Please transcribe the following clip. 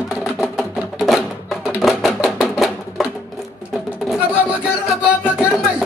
Ababacar Mbaye.